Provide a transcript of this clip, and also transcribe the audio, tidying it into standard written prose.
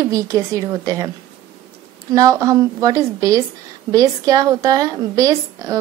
Weak acid होते हैं। Now हम what is base? Base क्या होता है? बेस।